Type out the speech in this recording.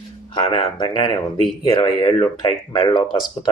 ఆమె అందంగానే ఉంది. 20 ఏళ్లుంటాయి. మెడలో పసుపు.